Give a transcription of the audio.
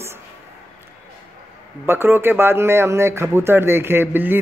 बकरों के बाद में हमने कबूतर देखे, बिल्ली।